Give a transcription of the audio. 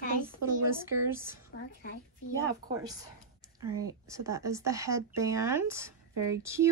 Those little whiskers. Yeah, of course. All right, so that is the headband. Very cute.